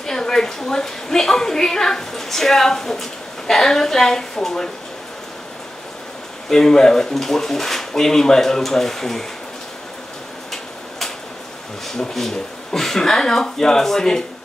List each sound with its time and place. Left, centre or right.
0.0 s a woman's voice: centre
6.5 s speech: centre
11.9 s speech: centre